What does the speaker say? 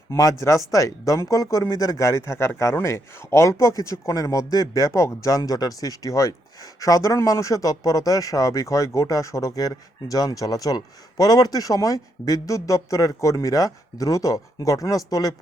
মাঝ রাস্তায় দমকল কর্মীদের গাড়ি থাকার কারণে অল্প কিছুক্ষণের মধ্যে ব্যাপক যানজটের সৃষ্টি হয়। সাধারণ মানুষের তৎপরতায় স্বাভাবিক হয় গোটা সড়কের যান চলাচল। পরবর্তী সময় বিদ্যুৎ দপ্তরের কর্মীরা দ্রুত ঘটনাস্থলে।